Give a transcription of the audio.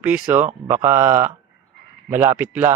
Piso, baka malapit lang.